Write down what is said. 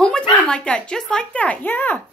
Home with one like that, just like that, yeah.